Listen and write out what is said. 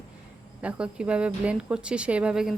দেখো কীভাবে ব্লেন্ড করছি সেইভাবে কিন্তু।